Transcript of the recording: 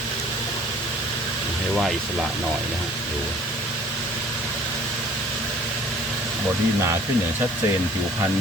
ให้ว่าอิสระหน่อยนะฮะดู body หนาขึ้นอย่างชัดเจนผิวพรรณ